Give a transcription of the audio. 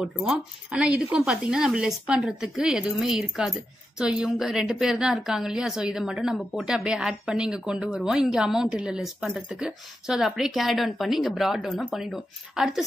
போட்டுருவோம். ஆனால் இதுக்கும் பார்த்தீங்கன்னா நம்ம லெஸ் பண்ணுறதுக்கு எதுவுமே இருக்காது. ஸோ இவங்க ரெண்டு பேர் தான் இருக்காங்க இல்லையா? ஸோ இதை மட்டும் நம்ம போட்டு அப்படியே ஆட் பண்ணி இங்கே கொண்டு வருவோம். இங்கே அமௌண்ட் இல்லை லெஸ் பண்ணுறதுக்கு. ஸோ அதை அப்படியே கேரி டவுன் பண்ணி இங்கே ப்ராட் டவுனும் பண்ணிவிடுவோம். அடுத்து.